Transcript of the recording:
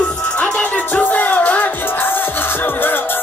I got the juice, they a rocket. I got the juice.